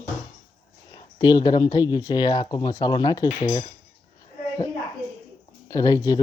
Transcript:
તેલ ગરમ થઈ ગયું છે, આખો મસાલો નાખ્યો છે, રાઈ જીરું.